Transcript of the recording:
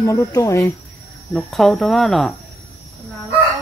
Mà lúc trong ấy nó khâu đó mà.